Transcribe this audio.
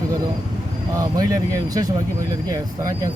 Sugar, ಮಹಿಳೆಯರಿಗೆ, ವಿಶೇಷವಾಗಿ ಮಹಿಳೆಯರಿಗೆ ಸ್ತನ ಕ್ಯಾನ್ಸರ್.